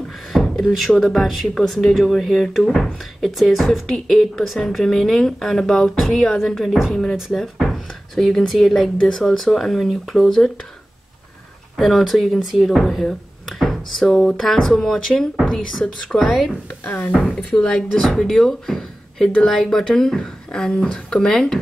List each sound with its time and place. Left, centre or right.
0.3 s speech: centre
1.5 s speech: centre
1.8 s speech: centre
7.3 s music: centre
8.5 s speech: centre
11.7 s speech: centre
17.0 s speech: left
18.0 s speech: centre